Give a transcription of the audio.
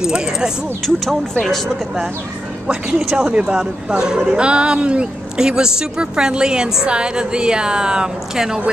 Yes. That little two-tone face. Look at that. What can you tell me about him, Lydia? He was super friendly inside of the kennel.